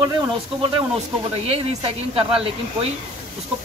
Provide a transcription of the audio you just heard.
बोल रहे हैं, उसको बोल रहे हैं, उसको बोल रहे हैं, ये रिसाइकलिंग कर रहा है, लेकिन कोई उसको।